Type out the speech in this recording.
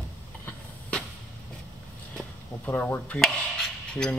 We'll put our workpiece here in